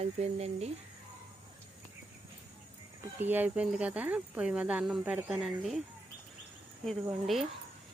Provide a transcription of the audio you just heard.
అయిపోయిందండి. టీ అయిపోయింది కదా, పొయ్యి మీద అన్నం పెడతానండి. ఇదిగోండి.